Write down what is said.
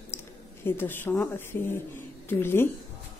في deux chambres، في deux lits.